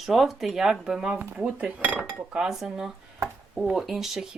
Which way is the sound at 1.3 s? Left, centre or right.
Right.